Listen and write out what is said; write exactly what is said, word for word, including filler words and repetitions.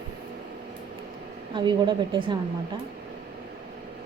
అవి కూడా పెట్టేసామన్నమాట.